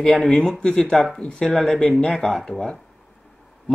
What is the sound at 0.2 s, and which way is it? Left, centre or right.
Speech, centre.